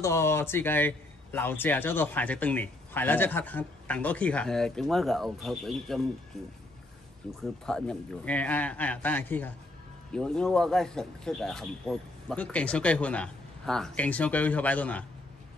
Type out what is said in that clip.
到这个老者叫做排一顿呢，排了这较通动倒去较。嘿，顶我个后头边针就去拍入就。哎哎哎，等下去较。有因为我个食个韩国。你经常过分啊？哈。经常过分小摆顿啊？